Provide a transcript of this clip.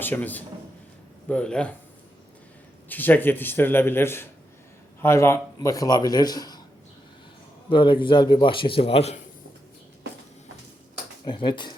Bahçemiz böyle. Çiçek yetiştirilebilir. Hayvan bakılabilir. Böyle güzel bir bahçesi var. Evet.